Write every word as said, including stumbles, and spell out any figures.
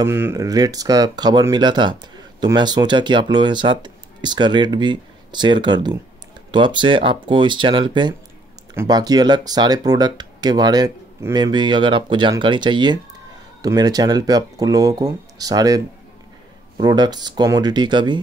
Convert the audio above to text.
Rates का खबर मिला था, तो मैं सोचा कि आप लोगों के साथ इसका रेट भी शेयर कर दूं। तो अब से आपको इस चैनल पे बाकी अलग सारे प्रोडक्ट के बारे में भी अगर आपको जानकारी चाहिए तो मेरे चैनल पे आपको लोगों को सारे प्रोडक्ट्स कमोडिटी का भी।